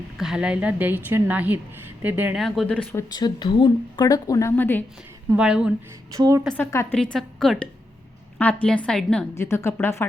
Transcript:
घालायला द्यायचे नाहीत. ते देण्याअगोदर स्वच्छ धुवून कडक उन्हामध्ये वाळवून छोटासा कात्रीचा कट आतल्या साईडनं जिथं कपडा.